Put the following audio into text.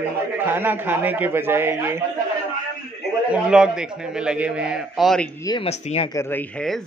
खाना खाने के बजाय ये व्लॉग देखने में लगे हुए हैं और ये मस्तियाँ कर रही है।